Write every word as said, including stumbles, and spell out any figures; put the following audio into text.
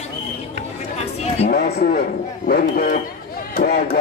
Masih untuk Raja.